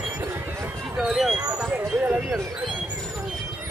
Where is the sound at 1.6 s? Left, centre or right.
Right.